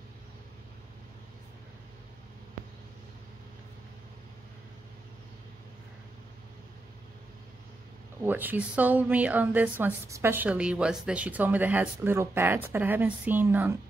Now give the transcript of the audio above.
What she sold me on this one especially was that she told me that it has little bats, but I haven't seen none